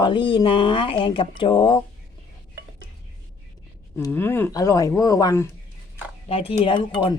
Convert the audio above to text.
อรี่นะ แอนกับโจ๊ก อร่อยเวอร์วัง ได้ที่แล้วทุกคน